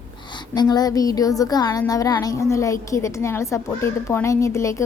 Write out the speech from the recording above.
നിങ്ങൾ വീഡിയോസ് കാണുന്നവരാണെങ്കിൽ ഒന്ന് ലൈക്ക് ചെയ്തിട്ട് ഞങ്ങളെ സപ്പോർട്ട് ചെയ്ത് പോകണം. ഇനി ഇതിലേക്ക്.